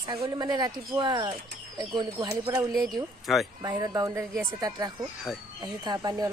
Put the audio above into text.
ছাগলী মানে ৰাতিপুৱা গোহালিৰ পৰা উলিয়াই দিওঁ। বাহিৰত বাউণ্ডাৰী দি আছে, তাত ৰাখোঁ। আহি ঘাঁহ পানী।